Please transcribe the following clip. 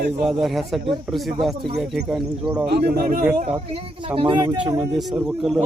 बाजार ह्यासाठी प्रसिद्ध असतो की या ठिकाणी जोडावर जनावर भेटतात. समान उंचीमध्ये सर्व कलर.